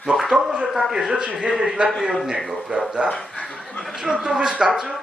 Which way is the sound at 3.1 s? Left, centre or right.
Left.